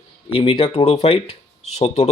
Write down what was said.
ইমিডাক্লোরোফাইট 17।